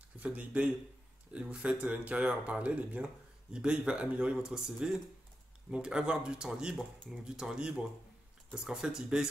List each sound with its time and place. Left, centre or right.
0.2 s speech: right